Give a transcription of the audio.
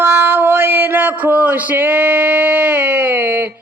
होईल खोशे.